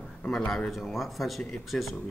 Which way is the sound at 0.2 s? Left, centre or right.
Left.